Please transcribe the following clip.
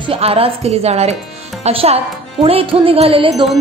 आरास केली जाणार आहे. अशात पुणे इथून निघालेले दोन